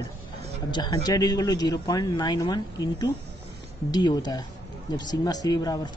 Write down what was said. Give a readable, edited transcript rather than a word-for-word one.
अब जहाँ Z is equal to 0.91 into d होता है, जब सिग्मा CV बराबर।